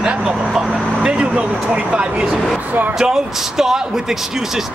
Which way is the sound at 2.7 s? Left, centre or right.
Right.